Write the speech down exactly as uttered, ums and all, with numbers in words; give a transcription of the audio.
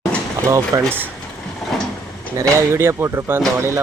Hello friends, நிறையா video போட்டிருப்பேன் இந்த வழியில்.